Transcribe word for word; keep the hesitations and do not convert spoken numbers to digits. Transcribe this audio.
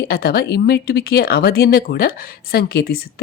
ಅಥವಾ ಹಿಮ್ಮೆಟ್ಟುವಿಕೆಯ ಅವಧಿಯನ್ನು ಕೂಡ ಸಂಕೇತಿಸುತ್ತೆ.